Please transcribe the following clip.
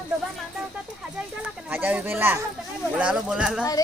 ડોબા માંદા હતા તે હાજા ગયેલા કે? હાજા ગયેલા. બોલાલો બોલાલો.